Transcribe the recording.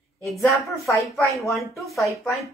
Example 5.1 to 5.